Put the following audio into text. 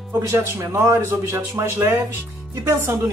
Objetos menores, objetos mais leves. E pensando